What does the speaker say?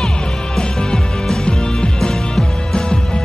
(no speech)